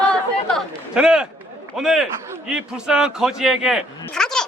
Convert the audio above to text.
저는 오늘 이 불쌍한 거지에게.